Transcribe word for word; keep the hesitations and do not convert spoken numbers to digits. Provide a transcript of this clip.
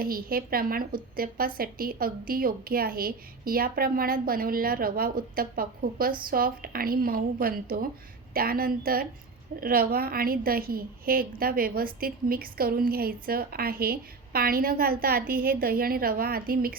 दही हे प्रमाण उत्तप्पासाठी अगदी योग्य आहे. या प्रमाणात बनवलेला रवा उत्तप्पा खूपच सॉफ्ट आणि मऊ बनतो. त्यानंतर रवा आणि दही हे एकदा व्यवस्थित मिक्स करून घ्यायचं आहे. पाणी न घालता आधी हे दही आणि रवा आधी मिक्स.